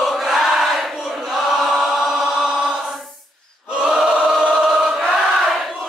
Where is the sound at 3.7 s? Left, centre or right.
Right.